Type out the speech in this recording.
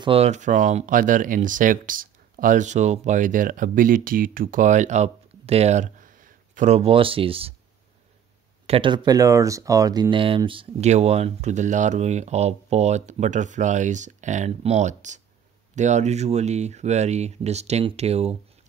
Differ from other insects also by their ability to coil up their proboscis. Caterpillars are the names given to the larvae of both butterflies and moths. They are usually very distinctive.